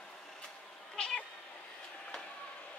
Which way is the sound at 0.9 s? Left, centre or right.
Centre.